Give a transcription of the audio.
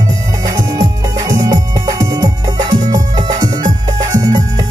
(no speech)